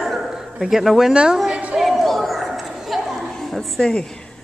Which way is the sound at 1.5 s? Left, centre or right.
Right.